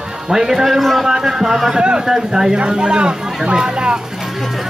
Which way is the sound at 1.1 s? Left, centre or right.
Centre.